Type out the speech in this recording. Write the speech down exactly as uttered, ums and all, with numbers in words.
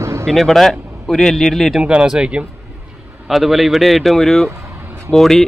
പിന്നെ ഇവിടെ ഒരു L E D ലൈറ്റും കാണാൻ സാധിക്കും. അതുപോലെ ഇവിടെയായിട്ടും ഒരു ബോഡി.